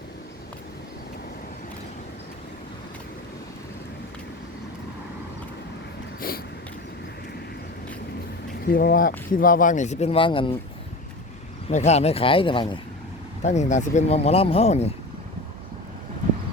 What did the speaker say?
คิดว่าวังนี่สิเป็นวังกัน แม่ค้าแม่ขายแต่วังนี่ ทางนี้น่าสิเป็นวังหมอลำเฮานี่